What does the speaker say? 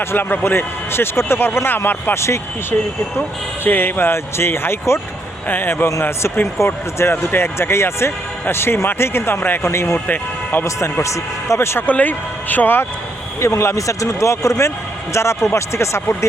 আসলে আমরা বলে শেষ করতে পারবো না। আমার পাশেই পিসেই কিন্তু সে যে হাইকোর্ট এবং সুপ্রিম কোর্ট যেটা দুটো এক জায়গায় আছে, সেই মাঠেই কিন্তু আমরা এখন এই মুহূর্তে অবস্থান করছি। তবে সকলেই সোহাগ এবং লামিসার জন্য দোয়া করবেন, যারা প্রবাস থেকে সাপোর্ট দিয়ে।